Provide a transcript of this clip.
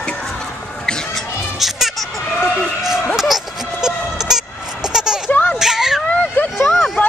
Look at. Good job, Tyler. Good job, buddy.